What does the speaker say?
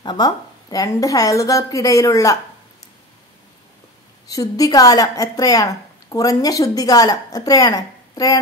അപ്പം രണ്ട് ഹൈളുകൾക്കിടയിലുള്ള ശുദ്ധികാലം എത്രയാണ്? കുറഞ്ഞ ശുദ്ധികാലം എത്രയാണ്?